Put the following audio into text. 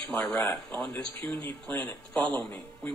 My wrath on this puny planet. Follow me. We